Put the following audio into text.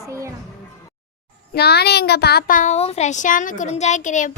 செய்யணும். நானும் எங்கள் பாப்பாவும் ஃப்ரெஷ்ஷான குறிஞ்சாக்கீரையை.